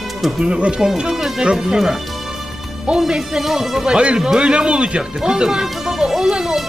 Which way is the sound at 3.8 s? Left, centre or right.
Right.